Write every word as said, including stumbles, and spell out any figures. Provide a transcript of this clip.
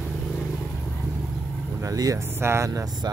Unalia sana sana.